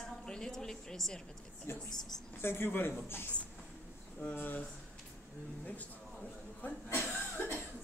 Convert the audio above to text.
Relatively preserved. Yes. Thank you very much. Next.